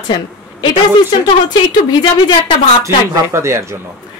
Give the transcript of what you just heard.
এটা সিস্টেমটা হচ্ছে একটু ভিজা ভিজা একটা ভাব থাকবে, ভাবটা দেওয়ার জন্য।